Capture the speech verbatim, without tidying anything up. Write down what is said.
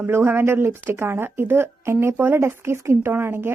Blue ഹെവന്റെ ഒരു lipstick ആണ് ഇത്. എന്നെ പോലെ dusky skin tone ആണെങ്കിൽ.